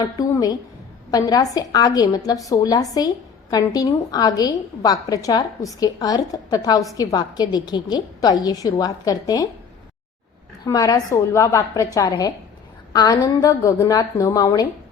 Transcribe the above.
2 में 15 से आगे मतलब 16 से कंटिन्यू आगे वाक्प्रचार, उसके अर्थ तथा उसके वाक्य देखेंगे। तो आइए शुरुआत करते हैं। हमारा 16वां वाक्प्रचार है, आनंद गगनात न मावणे।